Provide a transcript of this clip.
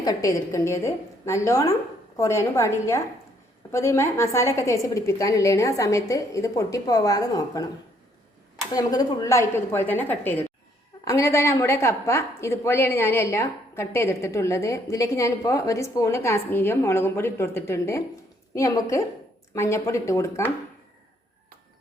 Cut ചെയ്തെടുക്കേണ്ടത്. നല്ലോണം കുറയാനും പാടില്ല. അപ്പോൾ ഇത് മസാലയൊക്കെ തേച്ച് പിടിപ്പിക്കാനുള്ളതാണ്. ആ സമയത്ത് ഇത് പൊട്ടിപ്പോവാതെ നോക്കണം. അപ്പോൾ നമുക്കിത് ഫുള്ളായിട്ട് ഇതുപോലെ തന്നെ കട്ട് ചെയ്തെടുക്കാം. അങ്ങനെ തന്നെ നമ്മുടെ കപ്പ ഇതുപോലെയാണ് ഞാനെല്ലാം കട്ട് ചെയ്തെടുത്തിട്ടുള്ളത്. ഇതിലേക്ക് ഞാനിപ്പോൾ ഒരു സ്പൂണ് കാശ്മീരിയും മുളകും പൊടി ഇട്ട് കൊടുത്തിട്ടുണ്ട്. ഇനി നമുക്ക് മഞ്ഞൾപ്പൊടി ഇട്ട് കൊടുക്കാം.